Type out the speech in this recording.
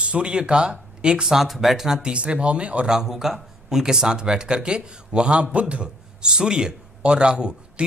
सूर्य का एक साथ बैठना तीसरे भाव में और राहु का उनके साथ बैठ करके वहां बुध, सूर्य और राहु।